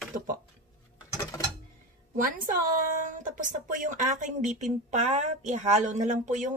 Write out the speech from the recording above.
Ito po. One song! Tapos na po yung aking bibimbap. Ihalo na lang po yung